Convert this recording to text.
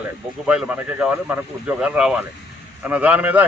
బొగ్గు బాయిలు మనకే కావాలి, మనకు ఉద్యోగాలు రావాలి అన్న దాని మీద.